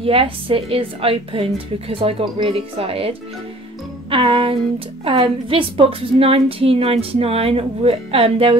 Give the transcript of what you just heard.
Yes, it is opened because I got really excited. And this box was 19.99. There